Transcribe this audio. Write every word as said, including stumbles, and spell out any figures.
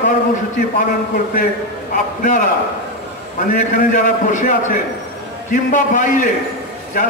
কর্মসূচি পালন করতে আপনারা, মানে এখানে যারা বসে আছেন কিংবা বাইরে যারা।